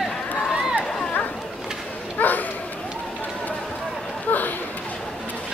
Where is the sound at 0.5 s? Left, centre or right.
Centre.